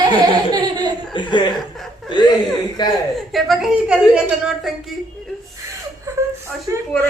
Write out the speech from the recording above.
ए, काय? हे बघा, ही करी आता नौटंकी. अशी पोरं.